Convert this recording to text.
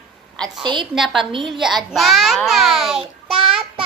At safe na pamilya at bahay. Nanay, tatay.